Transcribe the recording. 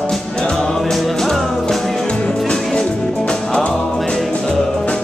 And I'll make love to you, to you. I'll make love.